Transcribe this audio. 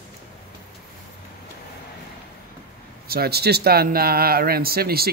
So it's just done around 76.